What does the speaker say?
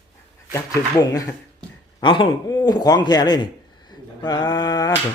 จับถึกบงนะ เอา โอ้ ของแท้เลยนี่ ปาด